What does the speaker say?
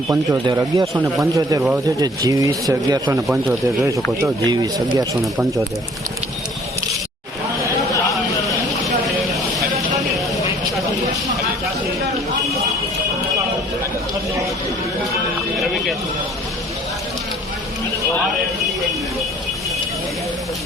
75, 1175 ભાવ છે. જે G20 છે, 1175. જોઈ શકો છો, G20 1175.